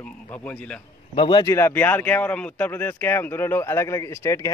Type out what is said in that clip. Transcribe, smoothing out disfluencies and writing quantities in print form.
भभुआ जिला। भभुआ जिला बिहार के हैं और हम उत्तर प्रदेश के हैं। हम दोनों लोग अलग अलग स्टेट के हैं।